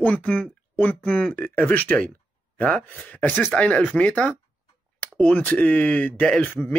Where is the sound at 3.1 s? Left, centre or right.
Left.